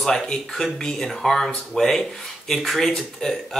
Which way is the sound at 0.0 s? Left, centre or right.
Centre.